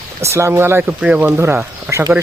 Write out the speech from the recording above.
আসসালামু আলাইকুম প্রিয় বন্ধুরা, আশা করি।